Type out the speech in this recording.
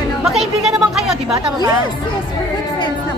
Magkaibigan naman kayo, di ba? Tama ba? Yes, we're good friends.